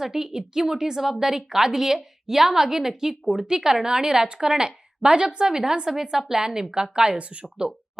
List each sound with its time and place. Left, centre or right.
0.0 s a woman's voice: centre
3.4 s speech: right